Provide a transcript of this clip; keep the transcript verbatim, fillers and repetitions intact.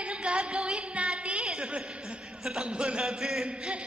Anong gagawin natin? Tatakbo natin.